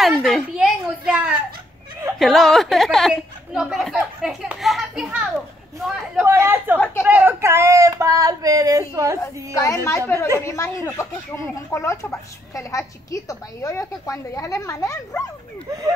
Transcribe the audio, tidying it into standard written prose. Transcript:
También, o sea. Hello. No, pero es que no se han fijado. No, por eso, pero cae mal ver eso así. Cae mal, pero yo me imagino, porque es como un colocho, se les hace chiquito, y yo que cuando ya se les manejan,